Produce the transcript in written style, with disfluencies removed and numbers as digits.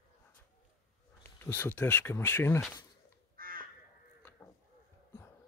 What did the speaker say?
Tu su teške mašine.